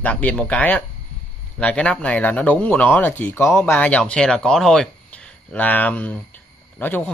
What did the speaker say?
Đặc biệt một cái á, là cái nắp này là nó đúng của nó là chỉ có 3 dòng xe là có thôi. Là nói chung không.